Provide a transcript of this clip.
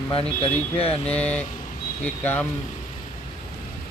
મહેરબાની કરી છે અને એ કામ.